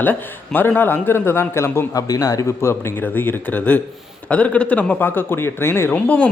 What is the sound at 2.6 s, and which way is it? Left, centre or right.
A man's voice, left.